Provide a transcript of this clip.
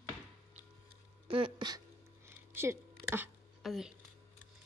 Shit. Ah, okay.